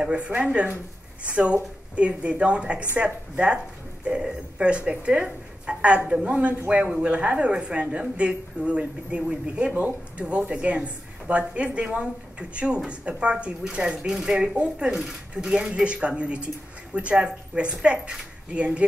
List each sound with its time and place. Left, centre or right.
0.0 s a woman's voice: right
18.8 s a woman's voice: right